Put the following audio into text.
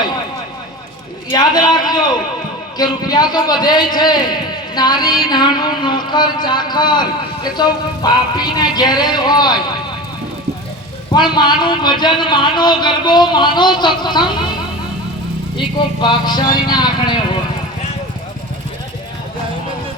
યાદ રાખજો કે રૂપિયા તો બધે છે, નારી, નાણું, નોકર ચાકર એ તો પાપીને ઘેરે હોય, પણ માનું ભજન, માનો ગરબો, માનો સત્સંગ એ કોઈ ભાગશાળીના આંગણે હોય.